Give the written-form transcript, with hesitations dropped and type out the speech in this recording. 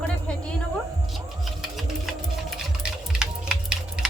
করে ফেটিয়ে নেবো।